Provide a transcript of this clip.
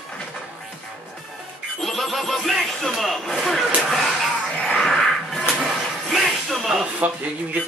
Maximum! First attack! Maximum! How the fuck did you even get